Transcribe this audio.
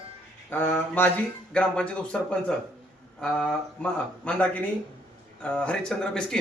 माजी ग्रामपंचायत उपसरपंच मंदाकिनी हरिश्चंद्र मिस्किन.